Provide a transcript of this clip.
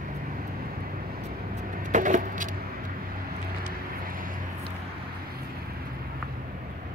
(no speech)